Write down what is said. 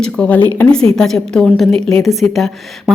అని సీత చెప్తూ ఉంటుంది. లేదు సీత,